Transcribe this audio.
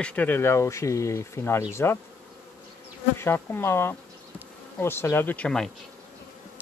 Peșterele au și finalizat și acum o să le aducem aici.